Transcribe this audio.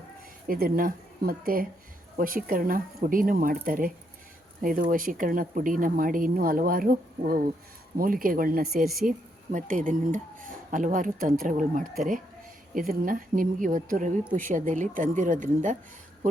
ಇದನ್ನು ಮತ್ತು ವಶೀಕರಣ ಪುಡಿನೂ ಮಾಡ್ತಾರೆ. ಇದು ವಶೀಕರಣ ಪುಡಿನ ಮಾಡಿ ಇನ್ನೂ ಹಲವಾರು ಮೂಲಿಕೆಗಳನ್ನ ಸೇರಿಸಿ ಮತ್ತು ಇದರಿಂದ ಹಲವಾರು ತಂತ್ರಗಳು ಮಾಡ್ತಾರೆ. ಇದನ್ನು ನಿಮ್ಗೆ ಇವತ್ತು ರವಿ ಪುಷ್ಯದಲ್ಲಿ ತಂದಿರೋದ್ರಿಂದ.